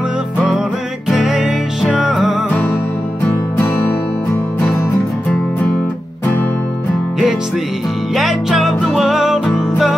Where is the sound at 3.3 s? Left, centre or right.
Left.